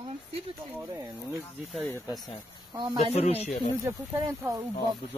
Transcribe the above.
سی بچینی؟ آره، نوز زیتر قسم. معلومه. بفروشی. کنو جپوترین تا او باغ.